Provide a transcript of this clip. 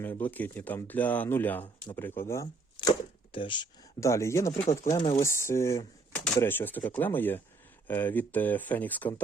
Блакитні там для нуля, наприклад, да? Теж. Далі є, наприклад, клеми ось, до речі, ось така клема є від Phoenix Contact.